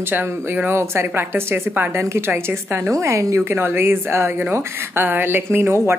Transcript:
కొంచెం ఒకసారి ప్రాక్టీస్ చేసి పాడడానికి ట్రై చేస్తాను. And you can always let me know what.